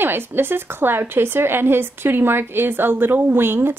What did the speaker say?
Anyways, this is Cloudchaser, and his cutie mark is a little wing. It's